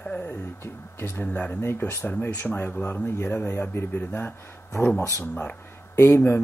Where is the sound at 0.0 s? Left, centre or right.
Centre.